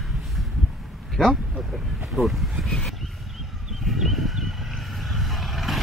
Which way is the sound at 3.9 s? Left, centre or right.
Centre.